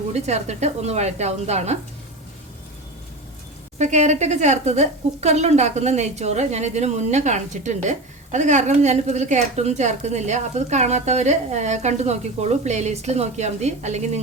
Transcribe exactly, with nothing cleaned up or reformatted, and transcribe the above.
കൂടി ചേർത്തിട്ട് ഒന്ന് വഴറ്റാവുന്നതാണ്. ഇപ്പോൾ ക്യാരറ്റൊക്കെ ചേർത്തത് കുക്കറിലുണ്ടാക്കുന്ന നെയ്ച്ചോറ് ഞാൻ ഇതിന് മുന്നേ കാണിച്ചിട്ടുണ്ട്. അത് കാരണം ഞാനിപ്പോൾ ഇതിൽ ക്യാരറ്റൊന്നും ചേർക്കുന്നില്ല. അപ്പോൾ ഇത് കാണാത്തവർ കണ്ടു നോക്കിക്കോളൂ, പ്ലേലിസ്റ്റിൽ നോക്കിയാൽ മതി. അല്ലെങ്കിൽ.